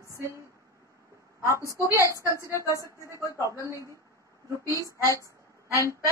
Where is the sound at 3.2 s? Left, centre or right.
Left.